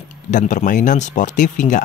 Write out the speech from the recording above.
dan permainan sportif hingga